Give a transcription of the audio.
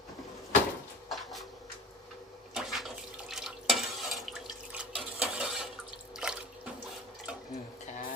ค่ะ